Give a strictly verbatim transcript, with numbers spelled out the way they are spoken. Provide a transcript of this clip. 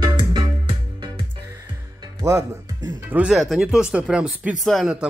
Ладно, друзья, это не то, что я прям специально там.